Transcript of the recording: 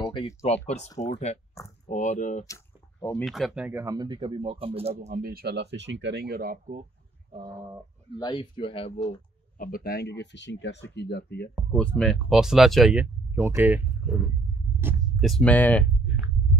शौक है, ये प्रॉपर स्पोर्ट है और उम्मीद करते हैं कि हमें भी कभी मौका मिला तो हम भी इंशाल्लाह फ़िशिंग करेंगे और आपको लाइव जो है वो अब बताएंगे कि फ़िशिंग कैसे की जाती है। आपको उसमें हौसला चाहिए क्योंकि इसमें।